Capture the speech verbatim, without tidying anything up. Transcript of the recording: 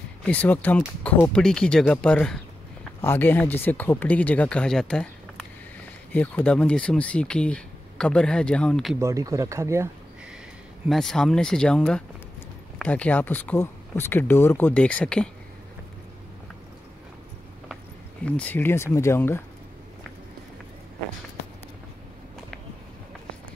इस वक्त हम खोपड़ी की जगह पर आगे हैं, जिसे खोपड़ी की जगह कहा जाता है। ये खुदावंद यीशु मसीह की कब्र है जहां उनकी बॉडी को रखा गया। मैं सामने से जाऊंगा ताकि आप उसको, उसके डोर को देख सकें। इन सीढ़ियों से मैं जाऊंगा।